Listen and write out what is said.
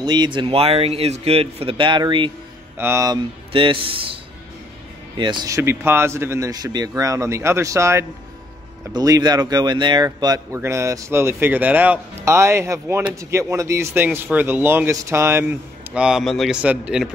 Leads and wiring is good for the battery. This, yes, it should be positive, and there should be a ground on the other side. I believe that'll go in there, but we're gonna slowly figure that out. I have wanted to get one of these things for the longest time. And like I said in a